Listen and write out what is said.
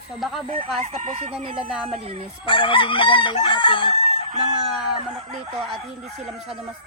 So baka bukas tapusin na nila na malinis para maging maganda yung ating mga manok dito at hindi sila masyado.